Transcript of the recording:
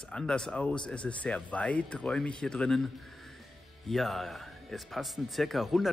Anders aus, es ist sehr weiträumig hier drinnen. Ja, es passen circa 100.